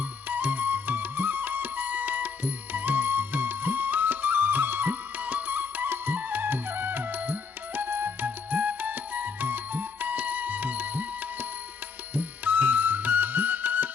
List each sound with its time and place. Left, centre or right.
0.3 s music: right